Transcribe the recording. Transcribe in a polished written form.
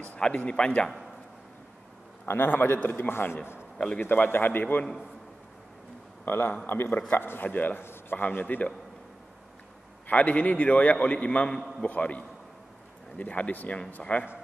Hadis ni panjang. Ana nak baca terjemahannya. Kalau kita baca hadis pun, alah, ambil berkat sajalah, fahamnya tidak. Hadis ini diriwayat oleh Imam Bukhari. Jadi hadis yang sahih.